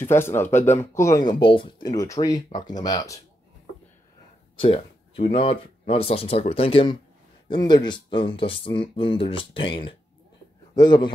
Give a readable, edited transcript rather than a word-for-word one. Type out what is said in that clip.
Too fast and outsped them, clotheslining them both into a tree, knocking them out. So yeah, he would nod, Sasuke and Sakura would thank him. Then they're just detained. Then